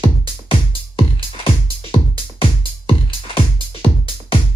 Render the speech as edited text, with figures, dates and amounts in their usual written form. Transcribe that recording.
(no speech)